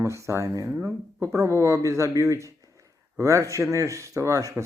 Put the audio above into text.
Таймі. Ну, попробував і заб'ють. Верчини ж, то важко.